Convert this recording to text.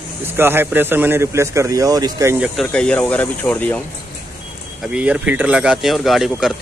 इसका high pressure मैंने replace कर दिया और इसका इंजेक्टर का एयर वगैरह भी छोड़ दिया हूँ। अभी एयर फिल्टर लगाते हैं और गाड़ी को करते।